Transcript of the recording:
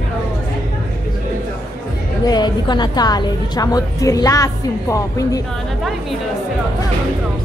Dico a Natale, diciamo, ti rilassi un po', quindi. No, a Natale mi rilasserò, però non troppo.